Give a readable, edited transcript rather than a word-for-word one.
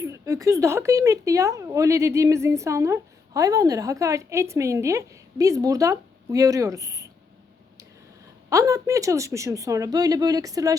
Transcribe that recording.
Öküz daha kıymetli ya öyle dediğimiz insanlar, hayvanlara hakaret etmeyin diye biz buradan uyarıyoruz. Anlatmaya çalışmışım sonra böyle böyle kısırlaştırma.